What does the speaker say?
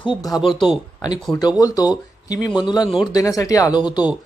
खूप घाबरतो आणि खोटं बोलतो की मी मनूला नोट देण्यासाठी आलो होतो.